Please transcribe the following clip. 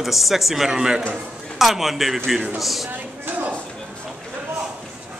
The sexy man of America. I'm on David Peters.